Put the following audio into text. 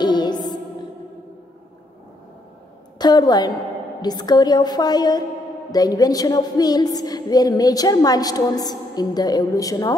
Is third one, discovery of fire, the invention of wheels were major milestones in the evolution.